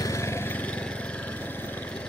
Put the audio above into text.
(no speech)